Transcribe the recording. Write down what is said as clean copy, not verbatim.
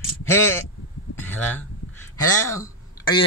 Hey, hello? Hello? Are you